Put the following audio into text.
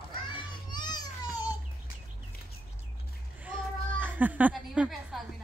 แต่นี้ไม่เป็นสตามิ